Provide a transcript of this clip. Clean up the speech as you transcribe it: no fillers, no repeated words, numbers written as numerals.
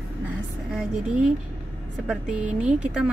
Nah, jadi seperti ini kita.